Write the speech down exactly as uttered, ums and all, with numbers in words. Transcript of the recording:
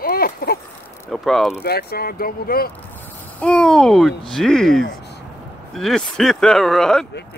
No problem. Zaxxon doubled up. Ooh, jeez. Did you see that run?